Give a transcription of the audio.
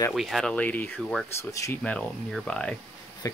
That we had a lady who works with sheet metal nearby fix.